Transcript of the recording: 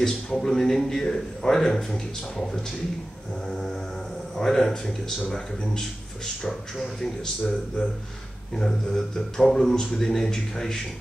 Biggest problem in India, I don't think it's poverty. I don't think it's a lack of infrastructure. I think it's the problems within education.